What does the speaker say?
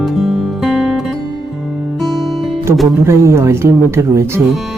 তো বন্ধুরা, এই অয়েলটির মধ্যে রয়েছে